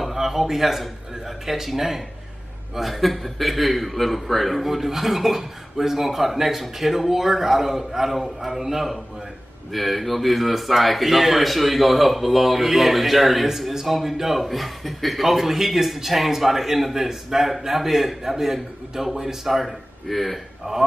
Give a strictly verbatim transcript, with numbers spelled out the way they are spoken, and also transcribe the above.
I hope he has a, a catchy name. Like Little Kratos. What is gonna call the next one? Kid Award? I don't, I don't, I don't know, but yeah, it's gonna be his little sidekick. Yeah. I'm pretty sure he's gonna help him along, yeah, along the journey. It's, it's gonna be dope. Hopefully he gets the chains by the end of this. That that'd be a, that'd be a dope way to start it. Yeah. Oh.